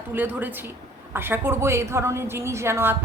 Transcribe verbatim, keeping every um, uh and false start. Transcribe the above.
তুলে ধরেছি। আশা করব এই ধরনের জিনিস যেন আর।